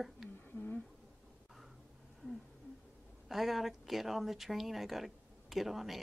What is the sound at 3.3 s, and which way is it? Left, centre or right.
Speech, centre.